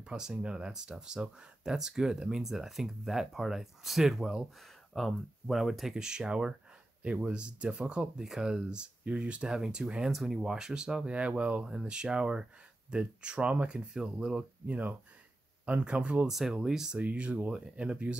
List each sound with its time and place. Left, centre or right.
0.0 s speech: centre
8.2 s speech: centre
16.3 s speech: centre
17.0 s speech: right